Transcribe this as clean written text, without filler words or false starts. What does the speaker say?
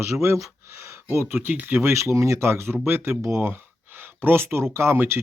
Живив. От, то тільки вийшло мені так зробити, бо просто руками чи